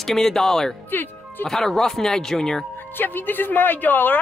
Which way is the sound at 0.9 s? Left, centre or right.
Left.